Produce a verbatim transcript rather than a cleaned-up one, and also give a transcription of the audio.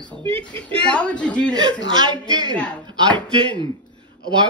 Why would you do this to me? I didn't. No. I didn't. Why?